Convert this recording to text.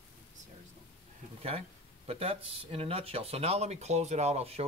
Okay? But that's in a nutshell. So now let me close it out. I'll show